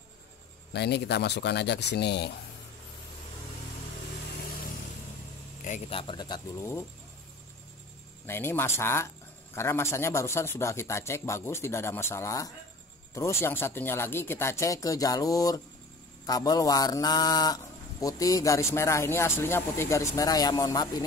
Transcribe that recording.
Nah, ini kita masukkan aja ke sini. Oke, kita perdekat dulu. Nah, ini masa, karena masanya barusan sudah kita cek bagus, tidak ada masalah. Terus yang satunya lagi kita cek ke jalur kabel warna putih garis merah. Ini aslinya putih garis merah ya, mohon maaf ini.